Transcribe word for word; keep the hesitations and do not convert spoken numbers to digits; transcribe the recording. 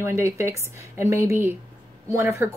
Day Fix, and maybe one of her